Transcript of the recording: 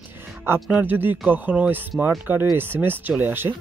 আপনার যদি কখনো স্মার্ট কার্ডের SMS চলে আসে,